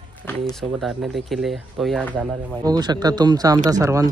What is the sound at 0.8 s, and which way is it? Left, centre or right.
Speech, centre.